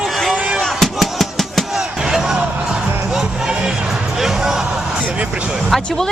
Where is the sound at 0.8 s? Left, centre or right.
Centre.